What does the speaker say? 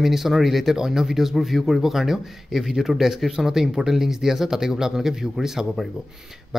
এক্সামিনেশ্যনৰ related অন্য ভিডিঅ'জবোৰ view কৰিবৰ কাৰণেও এই ভিডিঅ'টোৰ ডেছক্ৰিপশ্যনতে ইম্পৰ্টেণ্ট লিংকছ দিয়া আছে, তাতে গৈ পেলাই আপোনালোকে ভিউ কৰি চাব পাৰিব।